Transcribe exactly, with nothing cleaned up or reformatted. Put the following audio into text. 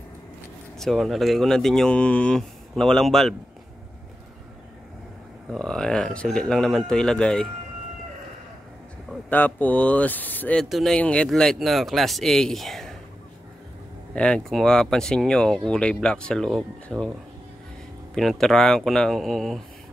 So nalagay ko na din yung nawalang bulb. So ayan, saglit lang naman to ilagay. So, tapos ito na yung headlight na Class A. Ayan, kung mapapansin nyo, kulay black sa loob. So pinunturahan ko ng.